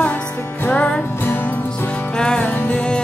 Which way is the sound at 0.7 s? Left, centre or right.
Left.